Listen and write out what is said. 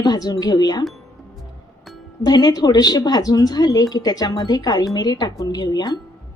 भाजून घेऊया. धने थोडेसे भाजून झाले की त्याच्यामध्ये काळी मिरी टाकून घेऊया.